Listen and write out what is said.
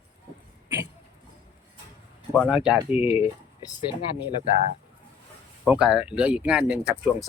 พอหลังจากที่เสร็จงานนี้แล้วก็ ผมก็เหลืออีกงานหนึ่งครับช่วง